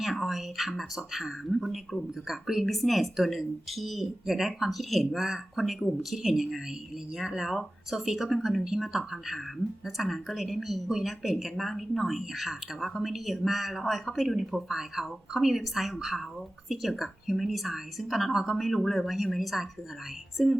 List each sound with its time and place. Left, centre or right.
0.0 s speech: centre